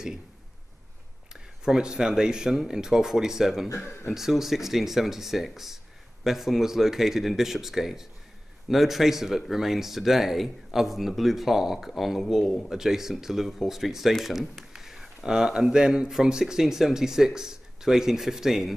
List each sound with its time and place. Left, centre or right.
1.3 s speech: centre
3.7 s speech: left
4.1 s speech: centre